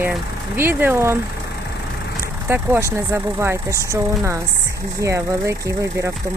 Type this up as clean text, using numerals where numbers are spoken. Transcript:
Відео. Також не забувайте, що у нас є великий вибір автомобілів.